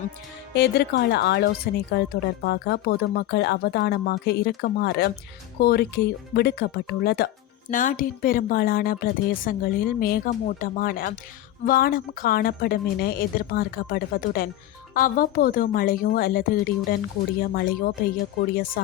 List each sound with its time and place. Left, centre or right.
0.5 s speech: left